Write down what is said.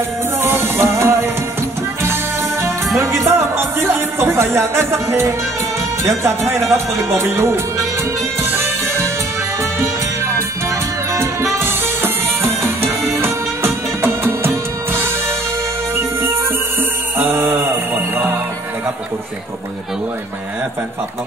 ร้องไป มือกีตาร์มองยิ้มยิ้มสงสัยอยากได้สักเพลง เดี๋ยวจัดให้นะครับปืนบอกมีลูก หมดรอบนะครับขอบคุณเสียงปรบมือด้วยแหมแฟนคลับน้อง